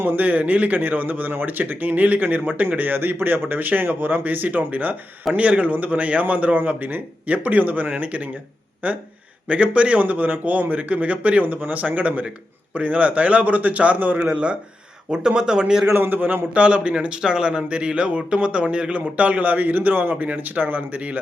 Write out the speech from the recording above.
வந்து நீலிக்கண்ணீரை வந்து பார்த்தீங்கன்னா வடிச்சிட்டு இருக்கீங்க. நீலிக்கண்ணீர் மட்டும் கிடையாது, இப்படியாப்பட்ட விஷயங்க பூரா பேசிட்டோம் அப்படின்னா வன்னியர்கள் வந்து பார்த்தீங்கன்னா ஏமாந்துருவாங்க அப்படின்னு எப்படி வந்து பார்த்தீங்கன்னா நினைக்கிறீங்க? மிகப்பெரிய வந்து பார்த்தீங்கன்னா கோபம் இருக்கு, மிகப்பெரிய வந்து பார்த்தீங்கன்னா சங்கடம் இருக்கு. புரியுதுங்களா? தைலாபுரத்தை சார்ந்தவர்கள் எல்லாம் ஒட்டுமொத்த வன்னியர்களை வந்து பார்த்தீங்கன்னா முட்டாள் அப்படின்னு நினைச்சிட்டாங்களான்னு தெரியல, ஒட்டுமொத்த வன்னியர்களை முட்டாள்களாவே இருந்துருவாங்க அப்படின்னு நினைச்சிட்டாங்களான்னு தெரியல.